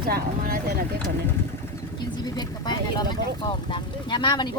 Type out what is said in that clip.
จะเอามาแล้วแต่ละเก็บคนนี้ กินซีพีเพชรเข้าไปแล้วเรามันจะกองดังอย่ามาวันนี้